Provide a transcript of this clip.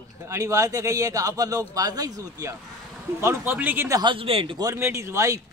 अणी बात कही है कि आपा लोग पासा ही चूतिया। पण public is the husband, government is wife.